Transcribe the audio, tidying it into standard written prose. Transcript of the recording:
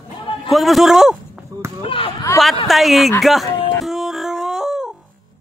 Kuha mo surbo. Patay giga. Surbo.